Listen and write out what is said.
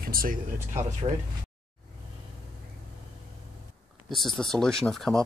You can see that it's cut a thread. This is the solution I've come up.